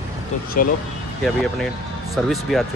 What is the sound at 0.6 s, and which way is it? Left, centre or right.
Speech, left.